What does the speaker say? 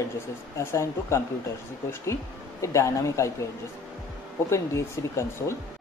Addresses assigned to computers requesting a dynamic IP address. Open DHCP console.